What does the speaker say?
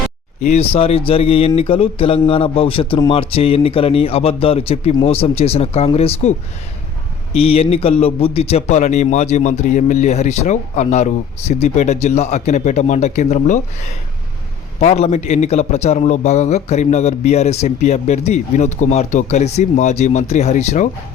ఈసారి జరిగే ఎన్నికలు తెలంగాణ భవిష్యత్తును మార్చే ఎన్నికలని అబద్ధాలు చెప్పి మోసం చేసిన కాంగ్రెస్కు ఈ ఎన్నికల్లో బుద్ధి చెప్పాలని మాజీ మంత్రి ఎమ్మెల్యే హరీష్ రావు అన్నారు. సిద్దిపేట జిల్లా అక్కన్నపేట మండల కేంద్రంలో పార్లమెంట్ ఎన్నికల ప్రచారంలో భాగంగా కరీంనగర్ బీఆర్ఎస్ ఎంపీ అభ్యర్థి వినోద్ కుమార్తో కలిసి మాజీ మంత్రి హరీష్ రావు.